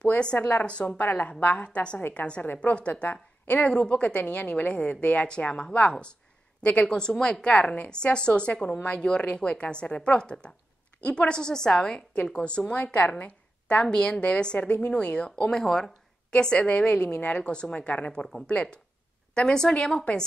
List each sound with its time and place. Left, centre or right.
0.4 s a woman's voice: left
0.9 s a woman's voice: left
2.4 s a woman's voice: left
6.9 s a woman's voice: centre
16.3 s a woman's voice: centre
18.2 s a woman's voice: centre